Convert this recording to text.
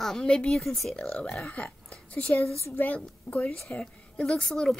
Maybe you can see it a little better. Okay. So she has this red, gorgeous hair. It looks a little